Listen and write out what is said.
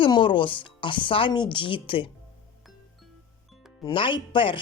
Мороз, а самі діти. Найперше.